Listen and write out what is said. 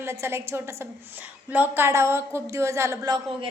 चला एक छोटासा ब्लॉग काढावा, खूप दिवस झालं ब्लॉग वगैरे.